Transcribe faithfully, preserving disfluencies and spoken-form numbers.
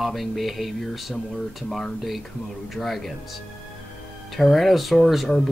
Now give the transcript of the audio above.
Mobbing behavior similar to modern-day Komodo dragons. Tyrannosaurs are